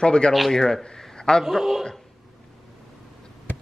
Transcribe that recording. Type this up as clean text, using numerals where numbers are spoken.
Probably got only here.